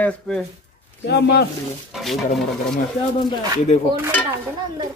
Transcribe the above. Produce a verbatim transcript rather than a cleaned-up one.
इस पे क्या मार, बहुत गर्म हो रहा, गर्म है। क्या बन रहा है? ये देखो। फोन में डाल दो ना अंदर।